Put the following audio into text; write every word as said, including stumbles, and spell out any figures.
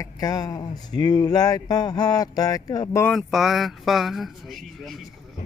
'Cause you light my heart like a bonfire, fire.